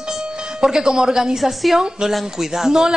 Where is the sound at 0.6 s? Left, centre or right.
Centre.